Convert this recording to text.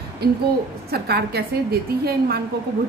इनको सरकार कैसे देती है इन मानकों को।